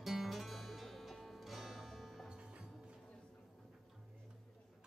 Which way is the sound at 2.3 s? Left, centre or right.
Right.